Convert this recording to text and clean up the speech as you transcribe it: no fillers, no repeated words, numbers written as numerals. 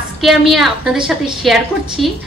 আজকে আমি আপনাদের সাথে শেয়ার করছি।